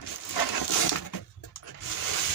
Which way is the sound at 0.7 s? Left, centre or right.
Left.